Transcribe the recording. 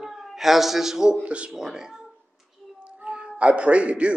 has this hope this morning. I pray you do.